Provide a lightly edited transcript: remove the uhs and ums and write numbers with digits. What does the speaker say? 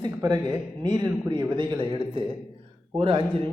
இதுக்கு பிறகு நீரில் கூறிய விதைகளை எடுத்து ஒரு 5 நிமிஷம்.